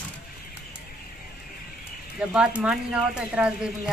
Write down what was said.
जब बात मानी ना हो तो एतराज़ बेबुनियाद।